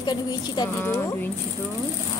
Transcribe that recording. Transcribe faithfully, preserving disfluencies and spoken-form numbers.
Dua inci tadi tu. Dua inci tu.